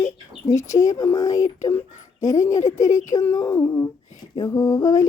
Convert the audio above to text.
നിക്ഷേപമായിട്ടും തിരഞ്ഞെടുത്തിരിക്കുന്നു. യഹോവ.